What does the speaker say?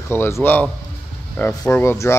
As well. Four-wheel drive.